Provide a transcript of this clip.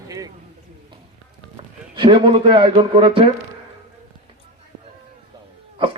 সে মূলত আয়োজন করেছে।